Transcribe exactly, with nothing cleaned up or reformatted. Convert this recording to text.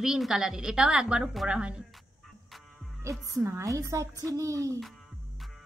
Green কালারের, এটাও একবারও পরা হয়নি। It's nice actually.